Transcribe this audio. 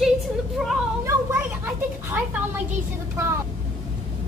Date to the prom. No way! I think I found my date to the prom.